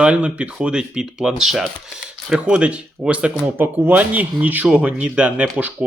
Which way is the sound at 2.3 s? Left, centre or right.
Centre.